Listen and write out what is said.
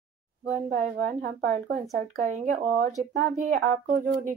One by one हम Perl को insert करेंगे और जितना भी आपको जो